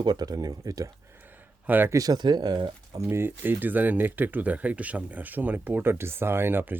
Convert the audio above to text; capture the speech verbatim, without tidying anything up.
দোপাট্টাটা নিও এটা। আর একই সাথে আমি এই ডিজাইনের নেকটা একটু দেখাই, একটু সামনে আসো। মানে পুরোটা ডিজাইন আপনি।